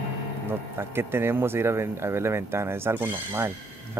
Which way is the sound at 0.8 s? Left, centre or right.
Right.